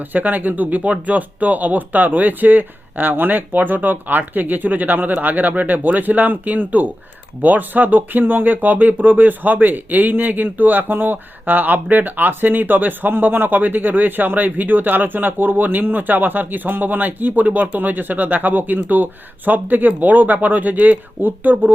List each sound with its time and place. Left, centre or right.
0.1 s speech: right